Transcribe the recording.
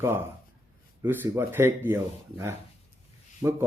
ก็รู้สึกว่า take เดียวนะ เมื่อก่อน